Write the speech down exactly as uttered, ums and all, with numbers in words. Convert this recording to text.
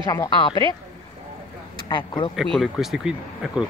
Diciamo apre, eccolo qui. Eccolo, questi qui, eccolo.